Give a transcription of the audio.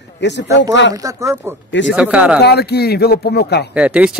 Esse foi o cara. Muita cor, pô. Esse é o cara. Que envelopou meu carro. É, tem o